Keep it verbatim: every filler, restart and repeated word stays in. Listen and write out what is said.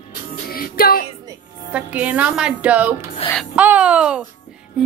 Don't. These niggas sucking on my dough. Oh.